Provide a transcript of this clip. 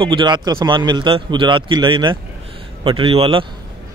तो गुजरात का सामान मिलता है, गुजरात की लाइन है पटरी वाला।